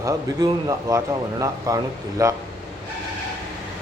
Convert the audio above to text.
ಬಿಗುವಿನ ವಾತಾವರಣ ಕಾಣುತ್ತಿಲ್ಲ.